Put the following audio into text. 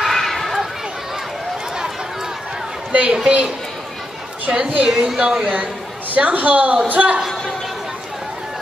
礼毕，全体运动员向后转。